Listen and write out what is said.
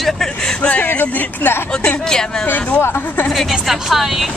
Nå skal vi gå og drukne. Og dykke, mener jeg. Hei då. Skal ikke Hei.